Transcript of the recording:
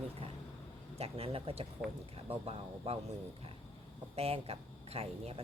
นี่ค่ะ จากนั้นเราก็จะคนค่ะ เบาๆเบามือค่ะเพราะแป้งกับไข่เนี่ย